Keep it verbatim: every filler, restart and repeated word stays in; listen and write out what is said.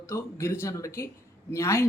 గిరిజనులకి న్యాయం.